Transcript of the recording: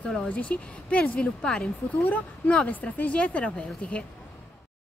Patologici per sviluppare in futuro nuove strategie terapeutiche.